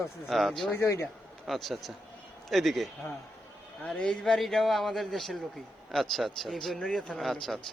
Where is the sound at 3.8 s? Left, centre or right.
Centre.